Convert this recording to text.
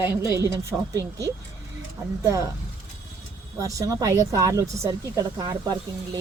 టైంలో వెళ్ళినాం షాపింగ్కి. అంత వర్షమా, పైగా కార్లు వచ్చేసరికి ఇక్కడ కార్ పార్కింగ్.